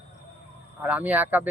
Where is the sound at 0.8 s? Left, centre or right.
Centre.